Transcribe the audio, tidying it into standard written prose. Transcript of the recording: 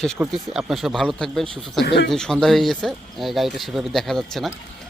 শেষ করতেছি। আপনার সবাই ভালো থাকবেন, সুস্থ থাকবেন। যদি সন্ধ্যা হয়ে গেছে, গাড়িটা সেভাবে দেখা যাচ্ছে না।